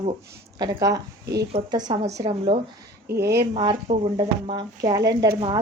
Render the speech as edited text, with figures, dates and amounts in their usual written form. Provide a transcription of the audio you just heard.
కనుక ఈ కొత్త సంవత్సరంలో ఏ మార్పు ఉండదమ్మా. క్యాలెండర్.